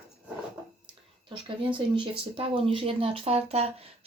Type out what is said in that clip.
Troszkę więcej mi się wsypało niż 1/4.